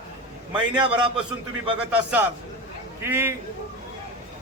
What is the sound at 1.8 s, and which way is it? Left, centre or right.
A man's voice, centre.